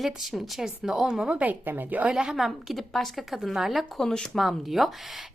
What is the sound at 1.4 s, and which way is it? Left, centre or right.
Speech, right.